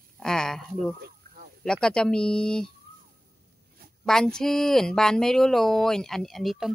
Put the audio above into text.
ดู แล้วก็จะมี บานชื่น บานไม่รู้โรยอันนี้ต้น